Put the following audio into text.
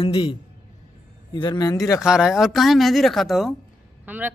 मेहंदी इधर मेहंदी रखा रहा है। और कहाँ मेहंदी रखा था वो? हमरा।